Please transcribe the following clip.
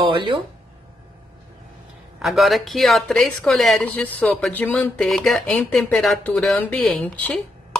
Óleo. Agora aqui, ó, 3 colheres de sopa de manteiga em temperatura ambiente.